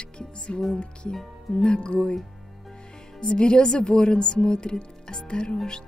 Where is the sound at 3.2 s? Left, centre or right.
Left.